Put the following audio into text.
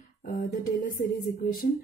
The Taylor series equation.